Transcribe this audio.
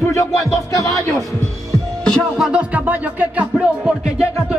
Fluyó cual dos caballos. Yo cual dos caballos, qué cabrón, porque llega tu